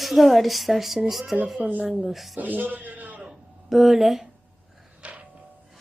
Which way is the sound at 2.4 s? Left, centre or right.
Right.